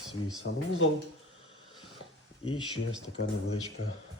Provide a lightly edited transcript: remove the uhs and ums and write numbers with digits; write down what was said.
Свій санвузол. І ще ось така невеличка.